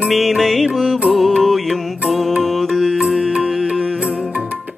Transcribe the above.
நினைவு ஓயும் போது.